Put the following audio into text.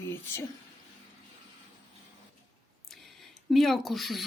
М'якуш.